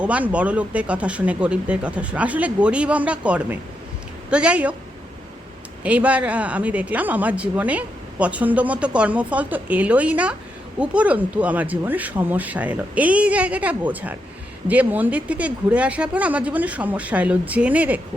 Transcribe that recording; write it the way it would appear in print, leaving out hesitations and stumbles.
ভগবান বড় লোকদের কথা শুনে, গরিবদের কথা শুনে। আসলে গরিব আমরা কর্মে। তো যাই হোক, এইবার আমি দেখলাম আমার জীবনে পছন্দ মতো কর্মফল তো এলোই না, উপরন্তু আমার জীবনে সমস্যা এলো। এই জায়গাটা বোঝার যে মন্দির থেকে ঘুরে আসার পর আমার জীবনে সমস্যা এলো, জেনে রেখো।